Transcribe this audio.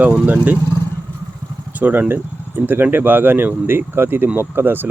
ఉందండి. చూడండి, ఇంతకంటే బాగానే ఉంది. కాకపోతే ఇది మొక్క దశలో.